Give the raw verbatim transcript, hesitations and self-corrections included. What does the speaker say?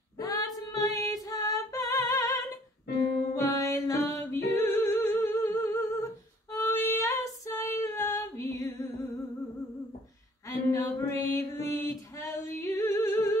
That might have been. Do I love you? Oh yes, I love you. And I'll bravely tell you.